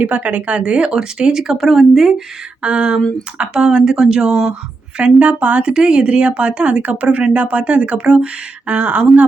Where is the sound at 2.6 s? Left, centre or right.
Right.